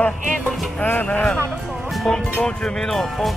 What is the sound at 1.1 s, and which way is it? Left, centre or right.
Speech, left.